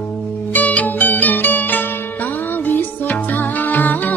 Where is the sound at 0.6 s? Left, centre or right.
Left.